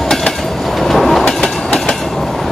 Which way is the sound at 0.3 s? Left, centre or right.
Centre.